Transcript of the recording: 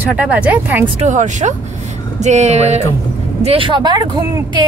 6টা বাজে। Thanks to Harsh যে সবার ঘুমকে।